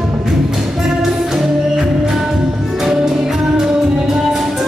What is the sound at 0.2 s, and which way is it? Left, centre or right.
Music, centre.